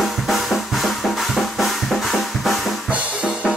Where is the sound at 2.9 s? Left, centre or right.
Right.